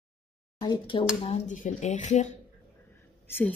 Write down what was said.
هيتكون عندي في الآخر.